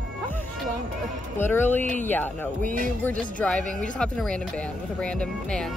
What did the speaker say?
How much longer? Literally, yeah, no, we were just driving. We just hopped in a random van with a random man.